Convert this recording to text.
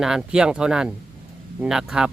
นานเพียงเท่านั้น นะครับ